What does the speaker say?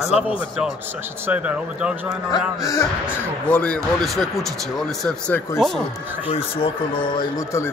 I love all the dogs. I should say that all the dogs running around. It's cool. Voli sve kučiće, voli sve pse koji su okolo, ovaj, lutali.